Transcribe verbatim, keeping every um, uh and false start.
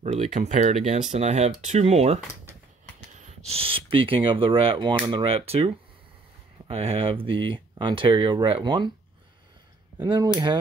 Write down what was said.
Really compare it against. And I have two more. Speaking of the Rat one and the Rat two, I have the Ontario Rat one, and then we have